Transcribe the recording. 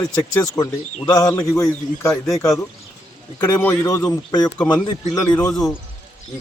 Check చేసుకోండి. ఉదాహరణకి ఇగో ఇదే కాదు, ఇక్కడేమో ఈరోజు 31 మంది పిల్లలు ఈరోజు ఈ